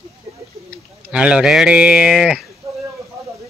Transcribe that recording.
હાલો, ready.